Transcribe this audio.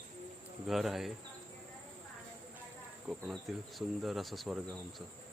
घर आहे. कोकणातील सुंदर असं स्वर्ग आमचं.